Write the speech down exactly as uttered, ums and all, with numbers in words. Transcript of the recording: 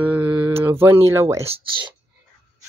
Vanilla West.